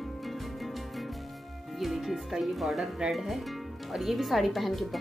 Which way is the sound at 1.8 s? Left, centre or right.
Centre.